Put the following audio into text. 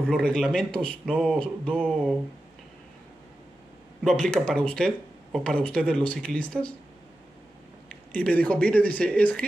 Los reglamentos no aplican para usted o para ustedes los ciclistas. Y me dijo, mire, dice, es que